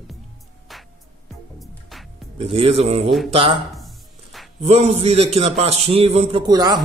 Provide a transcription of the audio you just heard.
Beleza, vamos voltar. Vamos vir aqui na pastinha e vamos procurar a